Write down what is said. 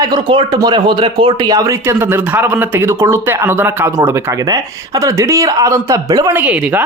ನಾಯಕರು ಕೋರ್ಟ್ ಮೊರೆ ಹೋದ್ರೆ ಕೋರ್ಟ್ ಯಾವ ರೀತಿಯಂತ ನಿರ್ಧಾರವನ್ನು ತೆಗೆದುಕೊಳ್ಳುತ್ತೆ ಅನ್ನೋದನ್ನ ಕಾದು ನೋಡಬೇಕಾಗಿದೆ. ಅದರ ದಿಢೀರ್ ಆದಂತ ಬೆಳವಣಿಗೆ ಇದೀಗ.